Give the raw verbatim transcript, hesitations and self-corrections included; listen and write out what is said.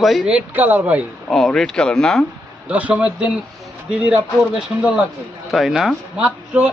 ভাই? Red colour ভাই। ও, red colour না? দশমের দিন দিদিরা পরবে, সুন্দর লাগবে। তাই না? মাত্র।